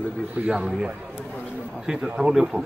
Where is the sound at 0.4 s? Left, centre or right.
Right.